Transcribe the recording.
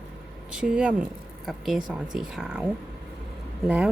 เชื่อมกับเกสรสีขาว แล้ว